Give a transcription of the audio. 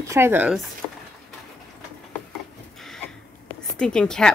Try those. Stinking cat